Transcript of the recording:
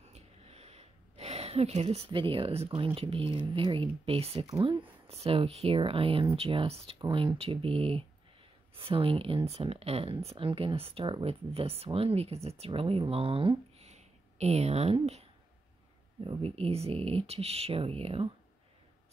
Okay, this video is going to be a very basic one. So here I am just going to be sewing in some ends. I'm going to start with this one because it's really long and it will be easy to show you.